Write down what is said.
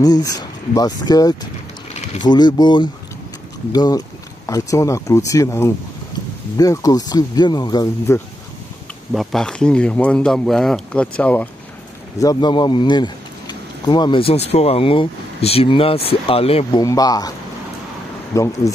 Tennis, basket, volleyball. Donc atia na clôture na yango, bien construit, bien organisé. Baparking ya mwa ndambo ya kati awa eza na mwa monene. Kuma maison sport yango, gymnase Alain Bombard. Donc.